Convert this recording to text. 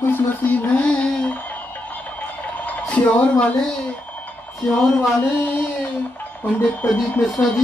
खुश नसीब हैं। सीहोर वाले पंडित प्रदीप मिश्रा जी।